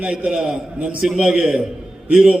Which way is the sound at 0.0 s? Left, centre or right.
Right.